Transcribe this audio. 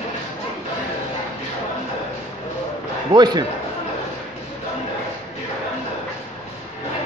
8.